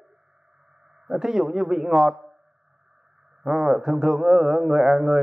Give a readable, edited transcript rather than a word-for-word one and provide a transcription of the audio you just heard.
Thí dụ như vị ngọt, thường thường ở người.